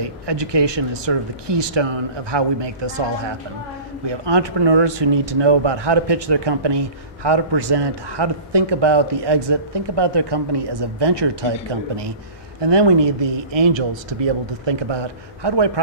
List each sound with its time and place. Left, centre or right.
0.0 s speech: right